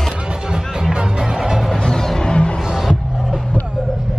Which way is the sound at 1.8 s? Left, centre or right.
Left.